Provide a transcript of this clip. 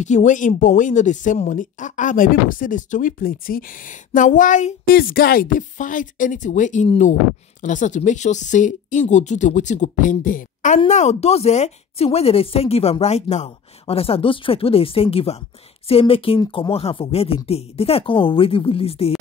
Pikin wey him born, wey no dey send money. Ah ah, my people say the story plenty. Now why this guy dey fight anything wey he know, understand, to make sure say he go do the wetin go pain them. And now those thing wey they send give am right now, understand, those threat wey they send give am, say make him comot hand for where they dey. The guy come already release the.